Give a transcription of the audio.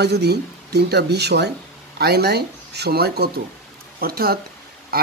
যদি 3টা 20 হয়, আয়নায় সময় কত? অর্থাৎ।